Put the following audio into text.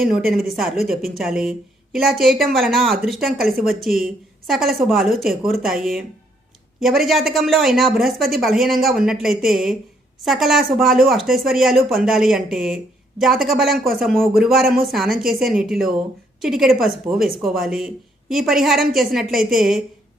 108 సార్లు జపించాలి. ఇలా చేయటం వలన అదృష్టం కలిసి వచ్చి సకల శుభాలు చేకూరుతాయి. ఎవరి జాతకంలో అయినా బృహస్పతి బలహీనంగా ఉన్నట్లయితే సకల శుభాలు అష్టైశ్వర్యాలు పొందాలి అంటే జాతక బలం కోసము గురువారము స్నానం చేసే నీటిలో చిటికెడు పసుపు వేసుకోవాలి. ఈ పరిహారం చేసినట్లయితే.